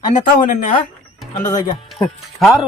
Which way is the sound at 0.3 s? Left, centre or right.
Left.